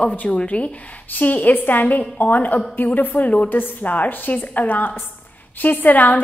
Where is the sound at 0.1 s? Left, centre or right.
Left.